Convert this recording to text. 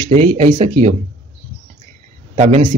É isso aqui, ó. Tá vendo esse